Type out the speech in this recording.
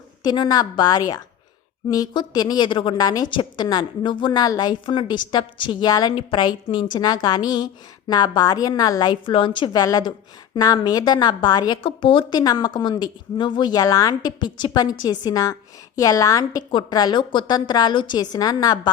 తిను నా భార్య. నీకు తిన ఎదురుగుండానే చెప్తున్నాను, నువ్వు నా లైఫ్ను డిస్టర్బ్ చెయ్యాలని ప్రయత్నించినా కానీ నా భార్య నా లైఫ్లోంచి వెళ్ళదు. నా మీద నా భార్యకు పూర్తి నమ్మకం ఉంది. నువ్వు ఎలాంటి పిచ్చి పని చేసినా, ఎలాంటి కుట్రలు కుతంత్రాలు చేసినా నా